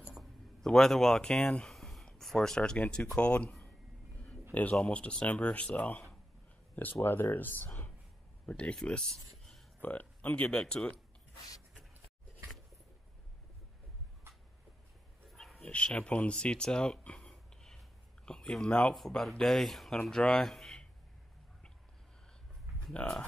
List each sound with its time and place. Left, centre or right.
0.1 s a sound: centre
0.7 s speech: centre
1.7 s a sound: centre
3.2 s speech: left
4.7 s speech: left
8.5 s speech: centre
9.8 s speech: left
10.6 s speech: centre
15.2 s dog: centre
15.6 s speech: centre
17.2 s a sound: centre
18.9 s speech: centre
22.9 s speech: centre